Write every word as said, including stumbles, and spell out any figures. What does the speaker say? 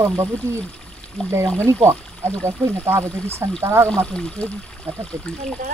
ꯇꯧꯔꯝꯕꯕꯨꯗꯤ ꯂꯩꯔꯝꯒꯅꯤꯀꯣ, ꯑꯗꯨꯒ ꯑꯩꯈꯣꯏꯅ ꯇꯥꯕꯗꯗꯤ ꯁꯟ ꯇꯔꯥꯒ ꯃꯥꯊꯣꯏ ꯅꯤꯊꯣꯏꯒꯤ ꯃꯊꯛꯇꯗꯤ।